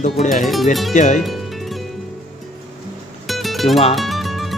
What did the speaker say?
पुढे आहे व्यत्यय किंवा.